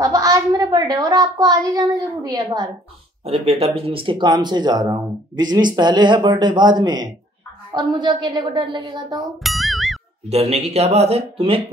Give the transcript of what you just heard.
पापा आज मेरा बर्थडे और आपको आज ही जाना जरूरी है बाहर। अरे बेटा बिजनेस के काम से जा रहा हूँ, बिजनेस पहले है बर्थडे बाद में है। और मुझे अकेले को डर लगेगा तो? डरने की क्या बात है, तुम्हें।